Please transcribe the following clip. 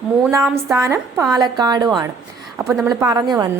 മൂന്നാം സ്ഥാനം പാലക്കാടുമാണ്. അപ്പോൾ നമ്മൾ പറഞ്ഞു വന്ന.